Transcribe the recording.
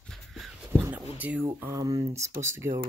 One that we'll do, it's supposed to go